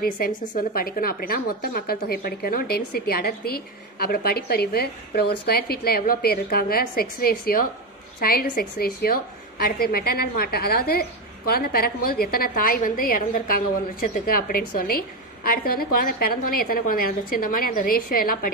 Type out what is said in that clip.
Census வந்து படிக்கணும் அப்படின்னா மொத்த மக்கள் தொகை படிக்கணும், டென்சிட்டி அடர்த்தி, அப்புறம் படிப்பறிவு, அப்புறம் ஒரு ஸ்கொயர் ஃபீட்டில் எவ்வளோ பேர் இருக்காங்க, sex ratio, child sex ratio, அடுத்து மெட்டர்னல் மாட்ட, அதாவது குழந்தை பிறக்கும்போது எத்தனை தாய் வந்து இறந்துருக்காங்க ஒரு லட்சத்துக்கு அப்படின்னு சொல்லி, அடுத்து வந்து குழந்தை பிறந்தோன்னே எத்தனை குழந்தை இறந்துச்சு, இந்த மாதிரி அந்த ரேஷியோ எல்லாம்.